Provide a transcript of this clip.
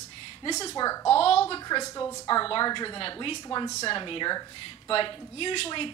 This is where all the crystals are larger than at least 1 centimeter, but usually